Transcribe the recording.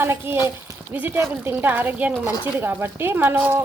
మనకి వెజిటేబుల్ తింటే ఆరోగ్యానికి మంచిది కాబట్టి మనం.